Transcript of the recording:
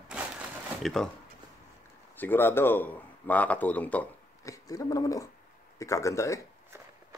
Ito. Sigurado, makakatulong to. Eh, tingnan mo naman oh. Eh, kaganda eh.